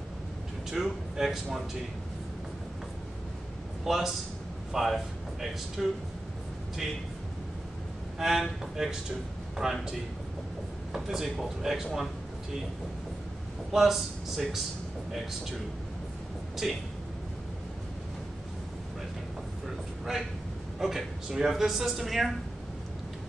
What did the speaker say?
To 2x1t plus 5x2t, and x2 prime t is equal to x1t plus 6x2t. Right, further to the right. Okay, so we have this system here.